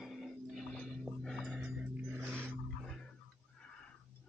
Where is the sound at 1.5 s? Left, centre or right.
Centre.